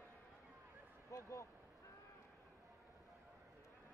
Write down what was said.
Go, go.